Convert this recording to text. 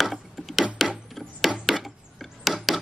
(no speech)